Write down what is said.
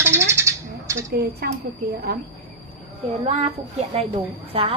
Nhé. Đấy, cực kỳ trong, cực kỳ ấm. Thì loa phụ kiện đầy đủ, giá.